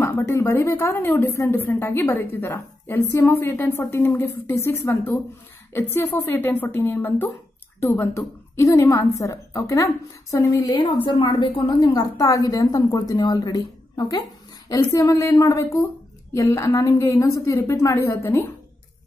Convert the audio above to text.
But ಇಲ್ಲಿ ಬರಿಬೇಕಾದ್ರೆ ನೀವು different different ಆಗಿ ಬರೀತಿದ್ದೀರಾ. LCM of 8 and 14 ನಿಮಗೆ 56 ಬಂತು. HCF of 8 and 14 ಏನು ಬಂತು? 2 ಬಂತು. ಇದು ನಿಮ್ಮ ಆನ್ಸರ್, ಓಕೆನಾ? ಸೊ ನೀವು ಇಲ್ಲಿ ಏನು ಅಬ್ಸರ್ವ್ ಮಾಡಬೇಕು ಅನ್ನೋದು ನಿಮ್ಗೆ ಅರ್ಥ ಆಗಿದೆ ಅಂತ ಅನ್ಕೊಳ್ತೀನಿ already. Okay, LCM ಅಲ್ಲಿ ಏನು ಮಾಡಬೇಕು ಎಲ್ಲ ನಾನು ನಿಮಗೆ ಇನ್ನೊಂದ್ಸತಿ ರಿಪೀಟ್ ಮಾಡಿ ಹೇಳ್ತೇನೆ.